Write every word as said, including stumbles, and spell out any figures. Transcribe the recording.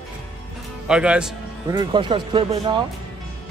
All right, guys, we're gonna go to Crush Car's crib right now.